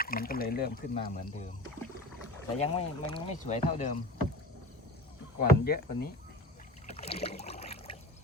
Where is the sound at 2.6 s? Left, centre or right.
Centre.